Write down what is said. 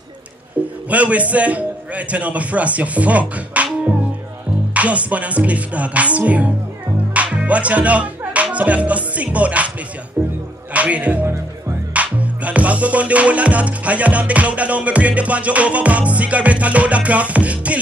Well, we say, right now, my frost, you fuck. Just burn a spliff, dog, I swear. Watch you now. So I have to go sing about that spliff, yeah. I agree there. Grand bag we burn the whole of that. Higher than the cloud and on my brain, the banjo over back. Cigarette a load of crap. Till